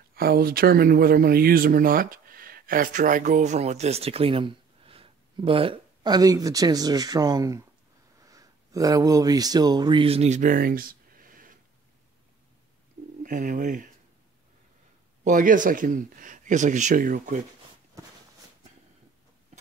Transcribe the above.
I will determine whether I'm going to use them or not after I go over them with this to clean them. But I think the chances are strong that I will be still reusing these bearings. Anyway, well, I guess I can show you real quick.